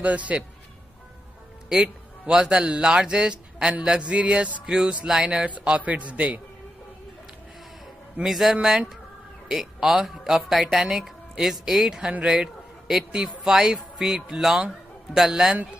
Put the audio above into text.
Ship. It was the largest and luxurious cruise liner of its day. Measurement of Titanic is 885 feet long. The length